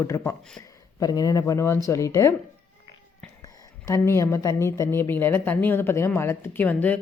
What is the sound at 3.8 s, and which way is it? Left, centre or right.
Speech, left.